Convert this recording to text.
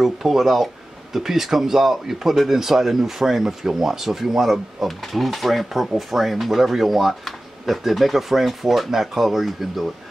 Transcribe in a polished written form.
Pull it out. The piece comes out, you put it inside a new frame if you want. So if you want a blue frame, purple frame, whatever you want, if they make a frame for it in that color, you can do it.